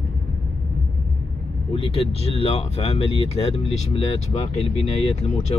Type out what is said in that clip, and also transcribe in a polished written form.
واللي كتجلى في عملية الهدم اللي شملات باقي البنايات.